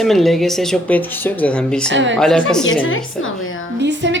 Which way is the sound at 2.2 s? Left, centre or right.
Centre.